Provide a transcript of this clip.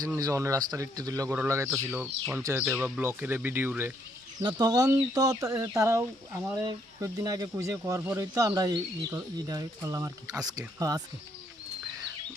যে অনেক রাস্তার একটু তুলে গড় লাগাইতেছিল পঞ্চায়েতে বা ব্লকের বিডিউরে? না, তখন তো তারাও আমার কয়েকদিন আগে কইছে, করার পরেই তো আমরা ইটা করলাম আর কি। আজকে? হ্যাঁ, আজকে।